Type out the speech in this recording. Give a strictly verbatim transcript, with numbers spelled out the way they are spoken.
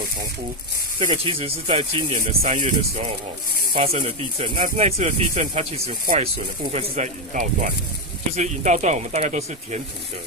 重铺，这个其实是在今年的三月的时候吼发生的地震。那那次的地震，它其实坏损的部分是在引道段，就是引道段我们大概都是填土的。